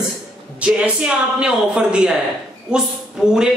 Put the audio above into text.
जैसे आपने ऑफर दिया है उस पूरे।